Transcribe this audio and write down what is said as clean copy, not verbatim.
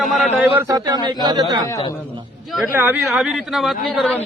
અમારા ડ્રાઈવર સાથે અમે એકલા જ હતા, એટલે આવી રીતના વાત નહીં કરવાની.